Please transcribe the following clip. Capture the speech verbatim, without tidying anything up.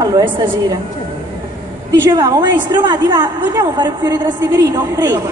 Allora, stasera. Dicevamo, maestro Mati, va, vogliamo fare un fiore trasteverino? Tre.